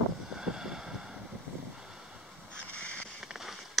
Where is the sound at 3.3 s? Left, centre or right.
Centre.